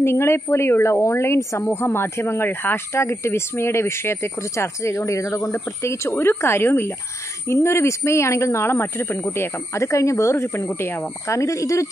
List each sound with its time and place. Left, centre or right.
0.0 s speech: left